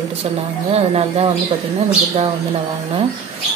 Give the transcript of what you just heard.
சொன்னாங்க. அதனால தான் வந்து பார்த்திங்கன்னா அந்த புத்தா வந்து நான் வாங்கினேன்.